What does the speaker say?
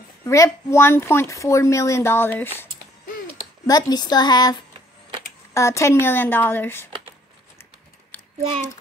Rip $1.4 million. But we still have $10 million. Left.